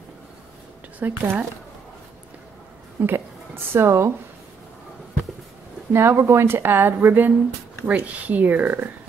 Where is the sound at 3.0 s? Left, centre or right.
Right.